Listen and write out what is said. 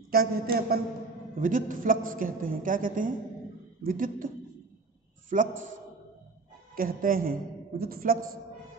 क्या कहते हैं अपन? विद्युत फ्लक्स कहते हैं। क्या कहते हैं? विद्युत फ्लक्स कहते हैं। विद्युत फ्लक्स।